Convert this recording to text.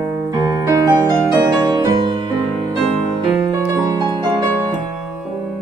(no speech)